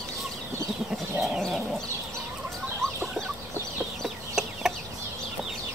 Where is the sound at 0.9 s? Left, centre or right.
Centre.